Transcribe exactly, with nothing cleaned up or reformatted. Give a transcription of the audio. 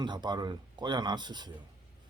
다발을 꽂아 놨었어요.